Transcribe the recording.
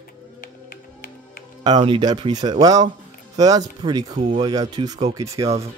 I don't need that preset. Well, so that's pretty cool. I got two Skull Kid scales.